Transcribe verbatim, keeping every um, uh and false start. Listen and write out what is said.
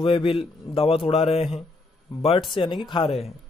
Bill दवा उड़ा रहे हैं, बर्ड्स यानी कि खा रहे हैं।